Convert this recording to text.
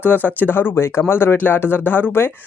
7,710 रुपये, कमाल दर भेटले 8,010 रुपये.